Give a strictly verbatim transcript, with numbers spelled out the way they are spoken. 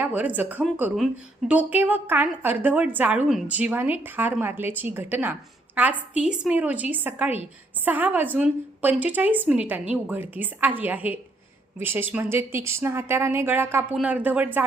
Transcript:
वर जखम करून डोके व कान अर्धवट जाळून जीवाने ठार मारल्याची घटना आज तीस मे रोजी सकाळी सहा वाजून पंचेचाळीस मिनिटांनी उघडकीस आली आहे. विशेष म्हणजे तीक्ष्ण हत्याराने गळा कापून अर्धवट जाळून.